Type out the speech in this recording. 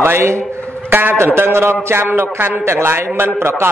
អ្វីការទន្ទឹងរង់ចាំនៅខណ្ឌទាំងឡាយមិនប្រកប។